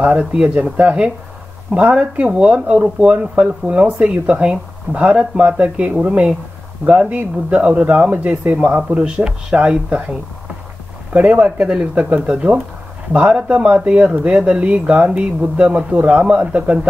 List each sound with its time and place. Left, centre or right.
0.0 s speech: centre
11.1 s speech: centre